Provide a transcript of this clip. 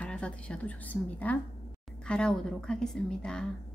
갈아서 드셔도 좋습니다. 갈아오도록 하겠습니다.